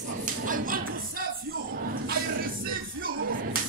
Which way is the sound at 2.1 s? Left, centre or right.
Right.